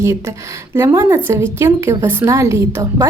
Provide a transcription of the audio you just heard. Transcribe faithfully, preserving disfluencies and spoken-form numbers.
Для мене це відтінки весна-літо.